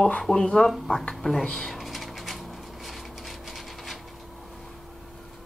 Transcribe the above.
Auf unser Backblech.